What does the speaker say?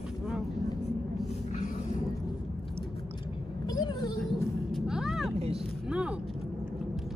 Finish. No.